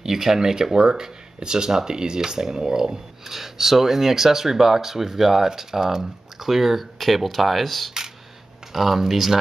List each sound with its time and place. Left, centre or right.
0.0 s speech: centre
3.3 s speech: centre
6.4 s speech: centre